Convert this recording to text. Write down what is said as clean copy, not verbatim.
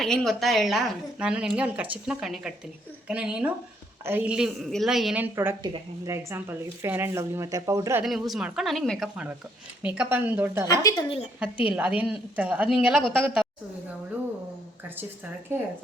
ಏನು ಗೊತ್ತಾ ಹೇಳ, ನಾನು ನಿನಗೆ ಒಂದು ಕರ್ಚಿಫ್ನ ಕಣ್ಣಿಗೆ ಕಟ್ತೀನಿ. ಯಾಕಂದರೆ ನೀನು ಇಲ್ಲಿ ಎಲ್ಲ ಏನೇನು ಪ್ರಾಡಕ್ಟ್ ಇದೆ ಅಂದರೆ, example fair and lovely ಮತ್ತು ಪೌಡ್ರ್, ಅದನ್ನು ಯೂಸ್ ಮಾಡ್ಕೊಂಡು ನನಗೆ ಮೇಕಪ್ ಮಾಡಬೇಕು. ಮೇಕಪ್ ಒಂದು ದೊಡ್ಡದಲ್ಲ. ಹತ್ತಿ ತಂದಿಲ್ಲ. ಹತ್ತಿ ಇಲ್ಲ. ಅದೇನು ಅದು ನಿಂಗೆಲ್ಲ ಗೊತ್ತಾಗುತ್ತಾ? ಸೊ ಈಗ ಅವಳು ಕರ್ಚಿಫ್ ತರಕ್ಕೆ.